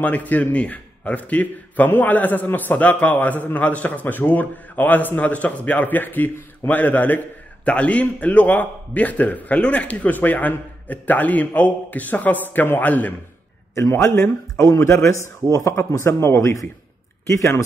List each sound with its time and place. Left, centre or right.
0.0 s a man's voice: centre
13.7 s a man's voice: left